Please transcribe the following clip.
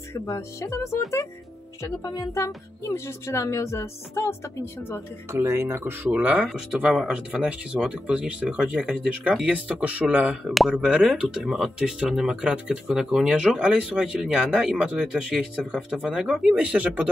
Chyba 7 zł, z czego pamiętam. I myślę, że sprzedałam ją za 100-150 zł. Kolejna koszula. Kosztowała aż 12 zł. Po zniżce wychodzi jakaś dyszka. Jest to koszula Burberry. Tutaj ma od tej strony ma kratkę tylko na kołnierzu, ale jest, słuchajcie, lniana i ma tutaj też jeźdźca wyhaftowanego. I myślę, że